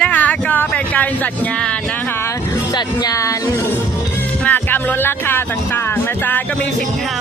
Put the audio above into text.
นะคะก็เป็นการจัดงานนะคะ จัดงาน มหกรรมลดราคาต่างๆนะจ๊ะก็มีสินค้า